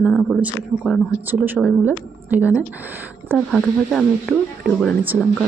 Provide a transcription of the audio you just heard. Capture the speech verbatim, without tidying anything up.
নানা পরিচ্ছন্ন করানো হচ্ছিলো সবাই মিলে এখানে। তার ফাঁকে ফাঁকে আমি একটু ভিডিও করে নিচ্ছিলাম, কারণ।